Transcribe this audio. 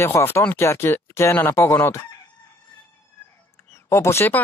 Έχω αυτόν και έναν απόγονό του. Όπως είπα,